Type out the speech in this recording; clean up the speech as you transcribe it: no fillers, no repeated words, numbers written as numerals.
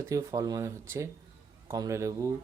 জাতীয় ফল মানে হচ্ছে কমলালেবু।